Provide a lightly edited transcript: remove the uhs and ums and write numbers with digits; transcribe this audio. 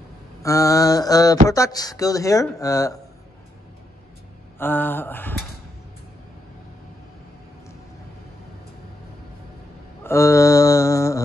Product goes here.